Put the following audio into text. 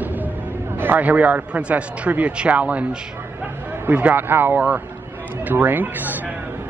All right, here we are at Princess Trivia Challenge. We've got our drinks.